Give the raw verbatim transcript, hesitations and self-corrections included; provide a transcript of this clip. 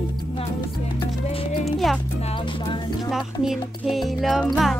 Maar we zijn erbij. Ja. Nou, maar nog niet helemaal.